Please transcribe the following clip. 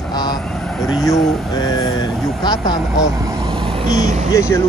A Yucatan, o, i wiezie ludzi.